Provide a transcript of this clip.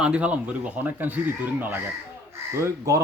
বাঁধি ফেলন ফরিবো, হনো এক্কান সিঁড়ি তরি ন লাগে। তই ঘর।